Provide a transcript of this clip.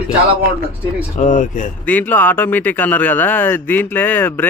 చాలా బాగుంటుంది steering system. Okay, దీంట్లో ఆటోమేటిక్ అన్నారు కదా, దీంట్లో బ్రేక్.